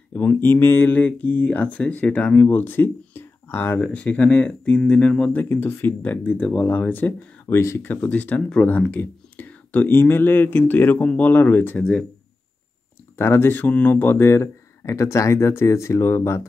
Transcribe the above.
এবং ইমেইলে কি আছে সেটা আমি বলছি। আর সেখানে 3 দিনের মধ্যে কিন্তু ফিডব্যাক দিতে বলা হয়েছে ওই শিক্ষা প্রতিষ্ঠান প্রধানকে। তো ইমেলে কিন্তু এরকম বলা রয়েছে যে তারা যে শূন্য পদের একটা চাহিদা চেয়েছিল বা